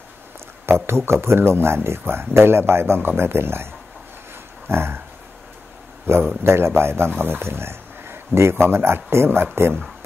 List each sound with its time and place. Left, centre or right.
0.7 s speech: right
4.6 s speech: right
6.1 s speech: right